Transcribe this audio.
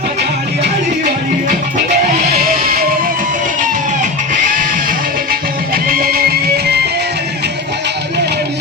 காளி ஆடி வாடியே.